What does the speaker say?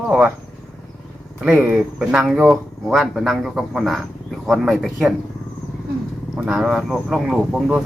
วะ ก็เลยไปนั่งอยู่ เมื่อวานไปนั่งอยู่กับหัวหน้าอยู่ขอนไม้ตะเคียน หัวหน้าว่าลองลูบเบิ่งดู